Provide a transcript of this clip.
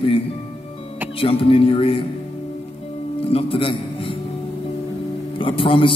Jumping in your ear. But not today. But I promise.